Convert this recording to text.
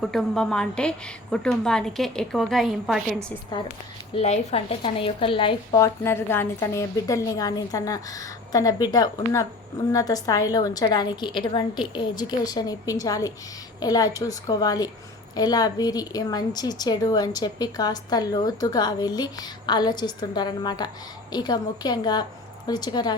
కుటుంబం అంటే కుటుంబానికే ఎక్కువగా ఇంపార్టెన్స్ ఇస్తారు. లైఫ్ అంటే తన యొక్క లైఫ్ పార్ట్నర్ కానీ, తన బిడ్డల్ని కానీ, తన తన బిడ్డ ఉన్నత స్థాయిలో ఉంచడానికి ఎటువంటి ఎడ్యుకేషన్ ఇప్పించాలి, ఎలా చూసుకోవాలి, ఎలా వీరి మంచి చెడు అని చెప్పి కాస్త లోతుగా వెళ్ళి ఆలోచిస్తుంటారనమాట. ఇక ముఖ్యంగా వృశ్చిక రాశి.